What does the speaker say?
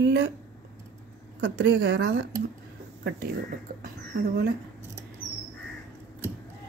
കത്രിക കയറാതെ കട്ട് ചെയ്ത് കൊടുക്കുക. അതുപോലെ.